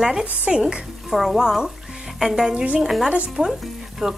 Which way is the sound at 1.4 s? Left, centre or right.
Centre.